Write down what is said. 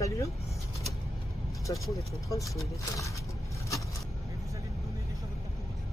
Pas lieu. De toute façon, les contrôles sont illégaux. Mais vous allez me donner déjà votre parcours.